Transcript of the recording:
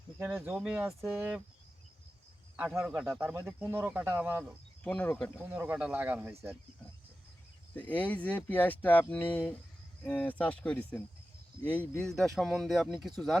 এখানে জমি আছে 18 কাঠা, তার মধ্যে 15 কাঠা আমার। 15 কাঠা। 15 কাঠা লাগানো হয়েছে আর কি। তো এই যে পেঁয়াজটা আপনি চাষ করেছেন, এই বীজটা সম্বন্ধে আপনি কিছু জানেন?